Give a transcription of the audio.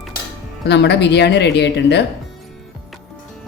അപ്പോൾ നമ്മുടെ ബിരിയാണി റെഡി ആയിട്ടുണ്ട്.